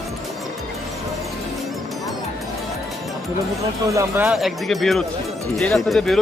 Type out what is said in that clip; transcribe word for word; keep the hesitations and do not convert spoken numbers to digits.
আসলে মূল প্রশ্ন হলো আমরা একদিকে বের হচ্ছি, যে রাস্তাতে বের।